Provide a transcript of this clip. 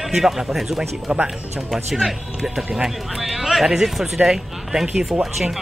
Hy vọng là có thể giúp anh chị và các bạn trong quá trình luyện tập tiếng Anh. That is it for today. Thank you for watching.